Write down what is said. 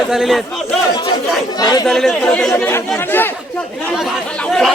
झालेले आहेत, परत झालेले आहेत, परत झालेले आहेत.